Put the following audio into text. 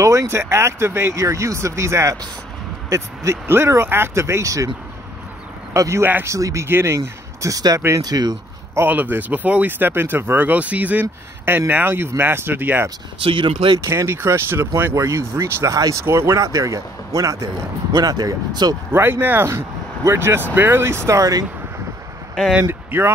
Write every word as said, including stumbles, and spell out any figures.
Going to activate your use of these apps. It's the literal activation of you actually beginning to step into all of this. Before we step into Virgo season, and now you've mastered the apps. So you done played Candy Crush to the point where you've reached the high score. We're not there yet. We're not there yet. We're not there yet. So right now, we're just barely starting, and you're on.